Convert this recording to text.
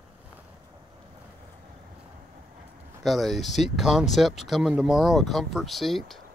Got a Seat Concepts coming tomorrow, a comfort seat.